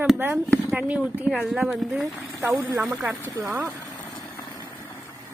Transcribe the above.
நம்ம தண்ணி ஊற்றி நல்லா வந்து தவிடு இல்லாமல் கரைச்சிக்கலாம்.